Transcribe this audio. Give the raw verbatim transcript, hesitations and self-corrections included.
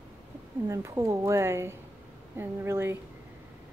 And then pull away and really.